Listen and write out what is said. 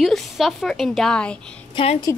You suffer and die. Time to